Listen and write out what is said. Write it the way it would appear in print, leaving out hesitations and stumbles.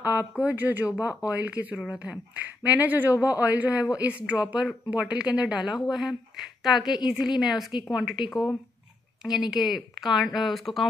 आपको jojoba oil की ज़रूरत है। मैंने जोजोबा ऑयल जो है वो इस ड्रॉपर बॉटल के अंदर डाला हुआ है ताकि इजीली मैं उसकी क्वांटिटी को यानी कि उसको काउंट।